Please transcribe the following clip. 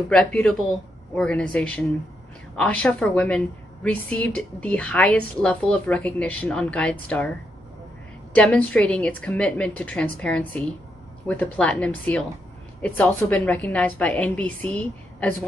Reputable organization. Asha for Women received the highest level of recognition on GuideStar, demonstrating its commitment to transparency with a platinum seal. It's also been recognized by NBC as